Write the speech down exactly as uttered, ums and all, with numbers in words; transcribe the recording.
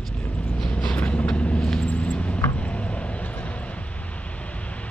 (no speech)